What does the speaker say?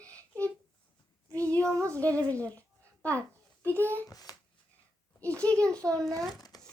Bir videomuz gelebilir. Bak bir de 2 gün sonra.